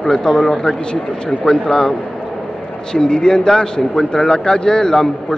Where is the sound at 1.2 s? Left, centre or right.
Left.